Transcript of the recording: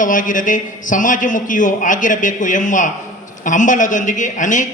ವಾಗಿರದೆ ಸಮಾಜಮುಖಿಯೂ ಆಗಿರಬೇಕು ಎಂಬ ಹಂಬಲದೊಂದಿಗೆ ಅನೇಕ.